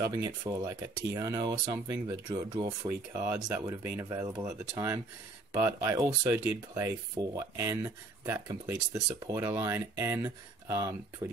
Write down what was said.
Subbing it for like a Tierno or something, the draw free cards that would have been available at the time. But I also did play 4N. That completes the supporter line. N, pretty